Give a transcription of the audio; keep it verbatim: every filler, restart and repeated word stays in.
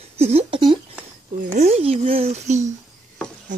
Where are you, Ralphie?